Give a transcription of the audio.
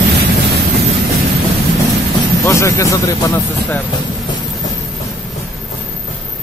Боже, яка задрипана цистерна.